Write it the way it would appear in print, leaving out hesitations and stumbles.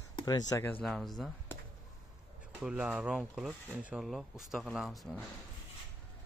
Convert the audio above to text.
Birinchi zakazlarimizdan shu qo'llarni rom qilib, inshaalloh usta qilamiz mana.